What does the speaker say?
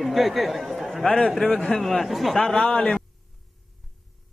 గారు త్రివిక్రమ్ సార్ రావాలి.